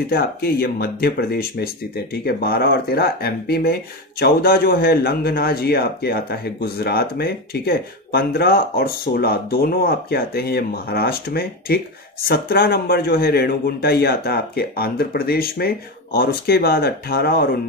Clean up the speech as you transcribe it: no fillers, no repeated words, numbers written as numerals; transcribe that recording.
है आपके? ये मध्य प्रदेश में स्थित है, ठीक है। 12 और 13 एमपी में, 14 जो है लंगनाज ये आपके आता है गुजरात में, ठीक है। 15 और 16 दोनों आपके आते हैं ये महाराष्ट्र में, ठीक। 17 नंबर जो है रेणुगुंटा ये आता है आपके आंध्र प्रदेश में, और उसके बाद 18 और